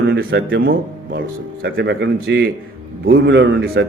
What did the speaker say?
నుండి సత్యము మొలసును. సత్యం ఎక్కడి నుంచి? భూమిలో నుండి.